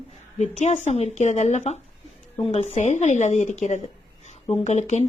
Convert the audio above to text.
வித்தியாசம் இருக்கிறதல்லவா? உங்கள் செயல்களில் அது இருக்கிறது. உங்களுக்கென்று.